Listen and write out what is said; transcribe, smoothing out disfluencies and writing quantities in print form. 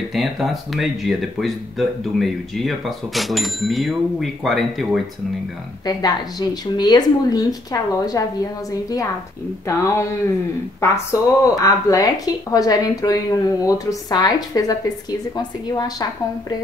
80 antes do meio-dia. Depois do meio-dia passou para 2.048, se não me engano. Verdade, gente. O mesmo link que a loja havia nos enviado. Então, passou a Black, o Rogério entrou em um outro site, fez a pesquisa e conseguiu achar com um preço.